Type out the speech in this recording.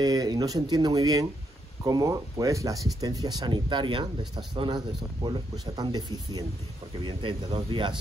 Y no se entiende muy bien cómo pues la asistencia sanitaria de estas zonas, de estos pueblos, pues sea tan deficiente, porque evidentemente 2 días.